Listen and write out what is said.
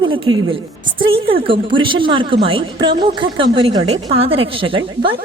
വിലക്കിഴിവിൽ. സ്ത്രീകൾക്കും പുരുഷന്മാർക്കുമായി പ്രമുഖ കമ്പനികളുടെ പാദരക്ഷകൾ വൻ